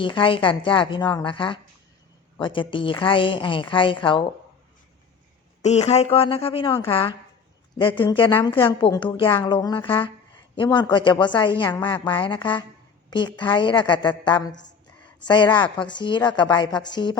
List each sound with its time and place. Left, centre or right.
0.0 s a woman's voice: left
5.6 s a woman's voice: left